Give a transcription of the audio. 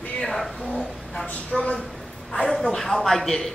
Man, I'm struggling. I don't know how I did it.